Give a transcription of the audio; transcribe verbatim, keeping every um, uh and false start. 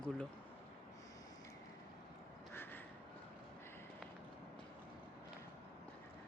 গুলো।